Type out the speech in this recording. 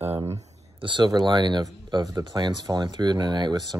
The silver lining of the plans falling through tonight was some